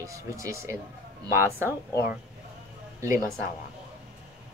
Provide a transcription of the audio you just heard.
Which is in Masao or Limasawa.